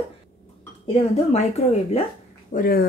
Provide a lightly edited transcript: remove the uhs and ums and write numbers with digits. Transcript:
இதை வந்து மைக்ரோவேவில் ஒரு